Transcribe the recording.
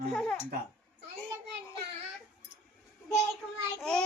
ఇంకా.